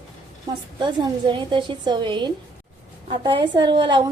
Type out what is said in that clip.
मस्त झणझणीत अशी चव येईल. आता हे सर्व लावून.